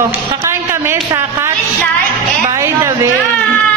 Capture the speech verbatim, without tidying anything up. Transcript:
Kakain kami sa Catch by the Bay.